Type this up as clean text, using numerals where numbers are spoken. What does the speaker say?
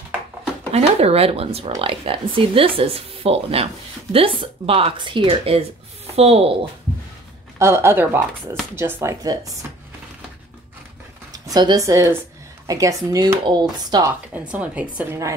I know the red ones were like that. And see, this is full. Now, this box here is full of other boxes just like this. So this is, I guess, new old stock, and someone paid 79.